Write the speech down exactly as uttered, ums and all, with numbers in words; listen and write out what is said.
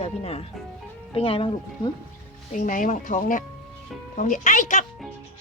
พี่นา เป็นไงบ้างลูกหึเป็นไงบ้างท้องเนี่ย ท้องเนี่ยไอ้กับ